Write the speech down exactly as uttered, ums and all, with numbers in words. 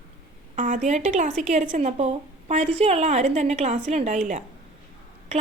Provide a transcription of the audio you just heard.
ആദ്യമായിട്ട് ക്ലാസ്സിൽ കയറി ചെന്നപ്പോൾ പരിചയമുള്ള ആരും തന്നെ ക്ലാസ്സിലുണ്ടായില്ല.